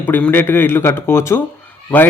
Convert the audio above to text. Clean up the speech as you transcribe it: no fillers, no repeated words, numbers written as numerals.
ఇప్పుడు ఇమీడియట్గా ఇల్లు కట్టుకోవచ్చు.